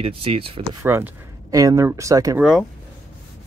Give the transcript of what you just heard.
Heated seats for the front and the second row.